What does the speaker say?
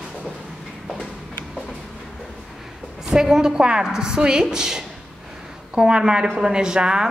Segundo quarto, suíte, com armário planejado.